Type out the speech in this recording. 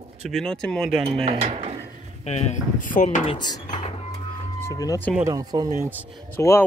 To be nothing more than 4 minutes. To be nothing more than 4 minutes. So what